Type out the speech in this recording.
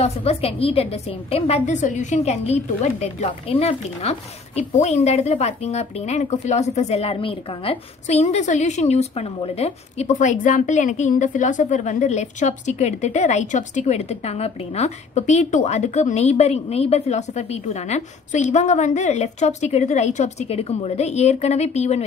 Philosophers can eat at the same time, but the solution can lead to a deadlock. என்ன அப்படின்னா, இப்போ இந்த இடத்துல பார்த்தீங்க அப்படின்னா எனக்கு philosophers எல்லாருமே இருக்காங்க. ஸோ இந்த சொல்யூஷன் யூஸ் பண்ணும்பொழுது இப்போ ஃபார் எக்ஸாம்பிள் எனக்கு இந்த philosopher வந்து லெஃப்ட் சாப்ஸ்டிக் எடுத்துட்டு ரைட் சாப்ஸ்டிக் எடுத்துக்கிட்டாங்க அப்படின்னா, இப்போ P2 அதுக்கு neighbour philosopher P2 தானே. ஸோ இவங்க வந்து லெஃப்ட் சாப்ஸ்டிக் எடுத்து ரைட் சாப்ஸ்டிக் எடுக்கும் பொழுது ஏற்கனவே P1.